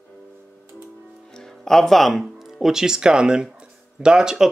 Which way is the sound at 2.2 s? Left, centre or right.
Centre.